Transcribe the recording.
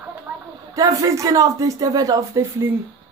Der fliegt genau auf dich, der wird auf dich fliegen.